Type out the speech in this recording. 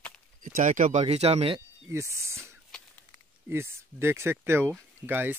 चाय का बगीचा में इस देख सकते हो गाइस।